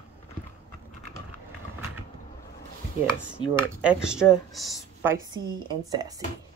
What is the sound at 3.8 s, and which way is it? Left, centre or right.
A woman's voice, centre.